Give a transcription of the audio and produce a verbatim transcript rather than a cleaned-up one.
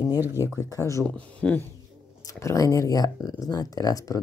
Energije koje kažu, hm, prva energija, znate, rasprodaj.